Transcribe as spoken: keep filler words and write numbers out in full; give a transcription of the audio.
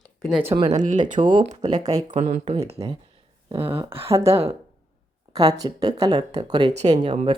പിന്നെ ചുമ നല്ല ചോപ്പ് ಲೆಕ್ಕ ಇಕ್ಕೊಂಡು ಇಲ್ಲ. ಹದ ಕಾಚಿಟ್ಟು ಕಲರ್ ಕೊರೆ ಚೇಂಜ್.